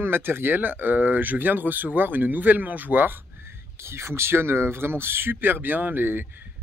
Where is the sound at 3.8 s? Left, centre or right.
Right.